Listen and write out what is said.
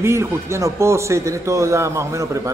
Justiniano Posse, tenés todo ya más o menos preparado.